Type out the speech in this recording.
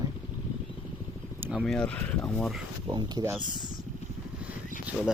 আমি আর আমার পঙ্খিরাজ চলে।